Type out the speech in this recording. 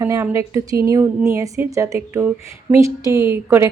আমরা একটু চিনিও নিয়েছি যাতে একটু মিষ্টি করে।